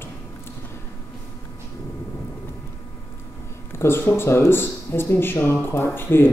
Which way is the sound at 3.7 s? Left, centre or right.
Left.